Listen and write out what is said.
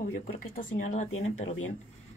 Yo creo que esta señora la tiene, pero bien.